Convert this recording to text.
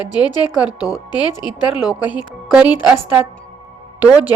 जे जे करतो तेच इतर लोकही करीत असतात. तो.